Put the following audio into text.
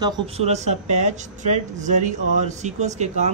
खूबसूरत सा patch, thread, जरी और सीक्वेंस के काम।